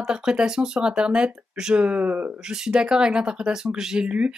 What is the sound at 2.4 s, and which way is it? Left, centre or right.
Speech, centre.